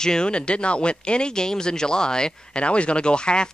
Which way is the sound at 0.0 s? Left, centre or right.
Centre.